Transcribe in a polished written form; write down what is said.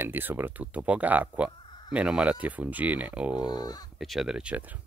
Soprattutto poca acqua, meno malattie fungine o eccetera eccetera.